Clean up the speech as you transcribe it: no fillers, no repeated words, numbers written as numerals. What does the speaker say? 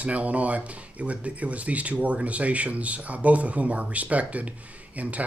In Illinois, it was these two organizations, both of whom are respected in tax.